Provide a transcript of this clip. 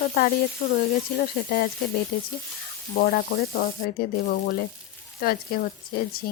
তো তারই একটু রয়ে গেছিলো, সেটাই আজকে বেটেছি বড়া করে তরকারিতে দেবো বলে। তো আজকে হচ্ছে।